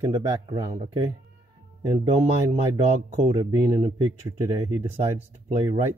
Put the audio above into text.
In the background, okay? And don't mind my dog Coda being in the picture today. He decides to play right